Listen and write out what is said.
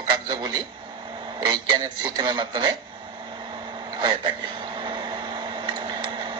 কার্যাবলী এই ক্যানেল সিস্টেমের মাধ্যমে হয়ে থাকে।